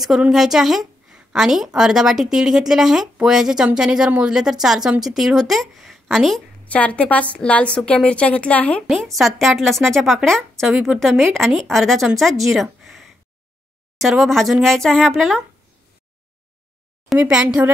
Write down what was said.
करून घ्यायचे आहे आणि अर्धा वाटी तीळ घेतलेले आहे. पोह्याच्या चमच्याने जर मोजले तर 4 चमचे तीळ होते आणि 4 ते 5 लाल सुक्या मिरच्या घेतल्या आहे आणि 7 ते 8 लसणाच्या पाकळ्या, चवीपुरतं मीठ आणि अर्धा चमचा जिरं. सर्व भाजून घ्यायचं आहे आपल्याला. मी पॅन ठेवलेला.